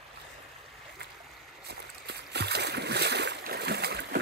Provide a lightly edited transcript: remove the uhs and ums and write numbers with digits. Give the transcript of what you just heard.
(no speech)